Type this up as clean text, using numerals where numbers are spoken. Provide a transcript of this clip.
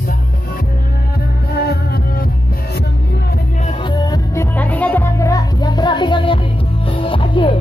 Kakinya jangan gerak, yang gerak pinggangnya. Lagi.